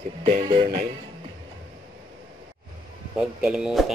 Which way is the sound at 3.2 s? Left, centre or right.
Centre.